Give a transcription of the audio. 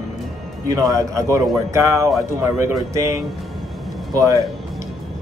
You know, I go to work out, I do my regular thing, but